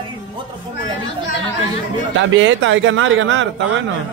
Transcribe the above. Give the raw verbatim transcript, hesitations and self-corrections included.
Otro combo de alitas. También está, hay que ganar y ganar, está bueno.